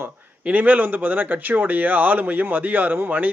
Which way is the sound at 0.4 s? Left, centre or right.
Right.